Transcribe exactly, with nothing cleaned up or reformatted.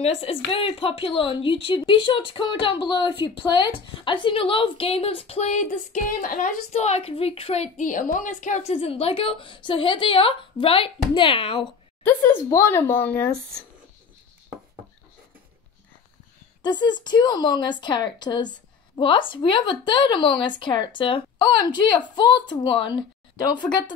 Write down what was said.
Us is very popular on YouTube. Be sure to comment down below if you play it. I've seen a lot of gamers play this game, and I just thought I could recreate the Among Us characters in LEGO, so here they are right now. This is one Among Us. This is two Among Us characters. What? We have a third Among Us character. O M G, a fourth one. Don't forget the